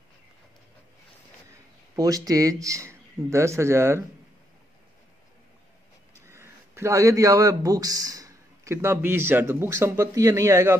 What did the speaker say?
Postage 10,000। फिर आगे दिया हुआ है बुक्स कितना 20,000, तो बुक संपत्ति ये नहीं आएगा।